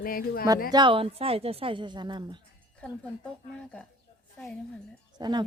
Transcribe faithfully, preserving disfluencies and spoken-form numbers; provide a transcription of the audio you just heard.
แน่คือว่า บัดเจ้าอันใส่จะใส่ใส่สนามอะ คันฝนตกมากอะใส่น้ำหันแล้ว สนาม.